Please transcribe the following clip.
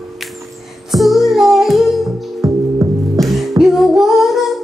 Too late. You wanna.